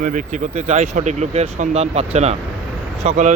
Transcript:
বিক্রি করতে চাই, সঠিক লোকের সন্ধান পাচ্ছে না। সকলের।